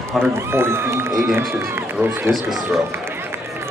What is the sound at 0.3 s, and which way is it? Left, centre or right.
Speech, right.